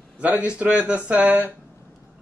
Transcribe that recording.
Zaregistrujete se.